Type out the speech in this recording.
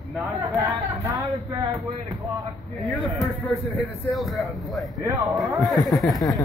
Not a bad way to clock in. And you're the first person to hit a sales route and play. Yeah, all right.